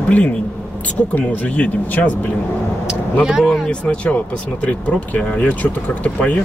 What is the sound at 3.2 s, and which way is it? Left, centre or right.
Speech, centre.